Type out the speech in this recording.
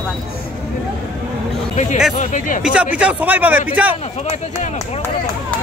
পিছাও পিছাও, সবাই পাবে, পিছাও। সবাই।